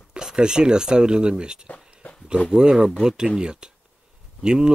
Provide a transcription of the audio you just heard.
Скосили, оставили на месте. Другой работы нет. Немного.